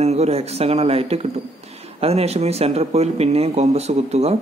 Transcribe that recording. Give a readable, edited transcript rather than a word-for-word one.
നിങ്ങൾക്ക് ഒരു ഹെക്സഗണലായിട്ട് കിട്ടും. അതിനുശേഷം ഈ സെൻറ്റർ പോയിന്റ് പിന്നെയും കോമ്പസ് കുത്തുക.